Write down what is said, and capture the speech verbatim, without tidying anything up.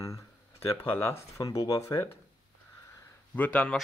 Der Palast von Boba Fett wird dann wahrscheinlich